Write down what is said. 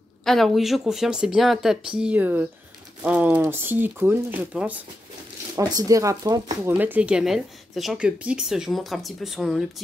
Alors oui, je confirme, c'est bien un tapis en silicone, je pense, antidérapant pour mettre les gamelles. Sachant que Pix, je vous montre un petit peu le petit